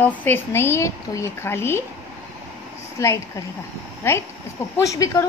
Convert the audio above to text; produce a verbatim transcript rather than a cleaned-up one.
Face नहीं है तो ये खाली स्लाइड करेगा, राइट। इसको पुश भी करो।